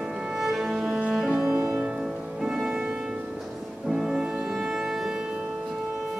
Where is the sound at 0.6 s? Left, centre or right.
Centre.